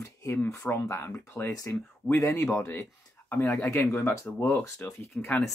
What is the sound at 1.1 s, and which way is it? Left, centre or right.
Speech, left.